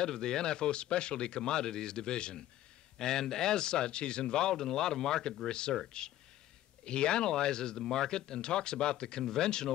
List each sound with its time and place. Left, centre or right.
0.0 s a man's voice: centre
6.8 s a man's voice: left